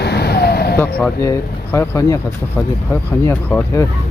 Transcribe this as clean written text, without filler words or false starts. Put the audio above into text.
Txog qhov ces phawb qhov nyiaj qhov, txog qhov ces phawb qhov nyiaj qhov thiab.